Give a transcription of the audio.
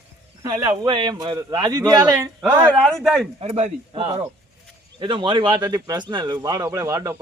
એટલે ઓય એમ રાજીથી આલે. હા, રાજી થાય. અરે બાજી, શું કરો? એ તો મારી વાત હતી પર્સનલ, વાડો આપણે વાડો.